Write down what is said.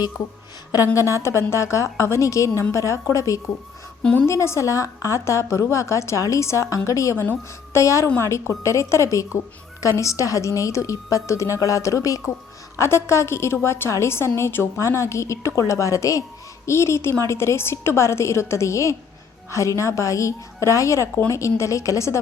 ಬೇಕು. ರಂಗನಾಥ ಬಂದಾಗ ಅವನಿಗೆ ನಂಬರ ಕೊಡಬೇಕು. ಮುಂದಿನ ಸಲ ಆತ ಬರುವಾಗ ಚಾಳೀಸ ಅಂಗಡಿಯವನು ತಯಾರು ಮಾಡಿ ಕೊಟ್ಟರೆ ತರಬೇಕು. ಕನಿಷ್ಠ 15-20 ದಿನಗಳಾದರೂ ಬೇಕು. ಅದಕ್ಕಾಗಿ ಇರುವ ಚಾಳೀಸನ್ನೇ ಜೋಪಾನಾಗಿ ಇಟ್ಟುಕೊಳ್ಳಬಾರದೆ? ಈ ರೀತಿ ಮಾಡಿದರೆ ಸಿಟ್ಟು ಬಾರದೆ ಇರುತ್ತದೆಯೇ? ಹರಿಣಾಬಾಯಿ ರಾಯರ ಕೋಣೆಯಿಂದಲೇ ಕೆಲಸದ.